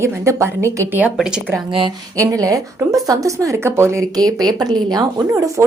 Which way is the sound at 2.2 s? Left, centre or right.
Right.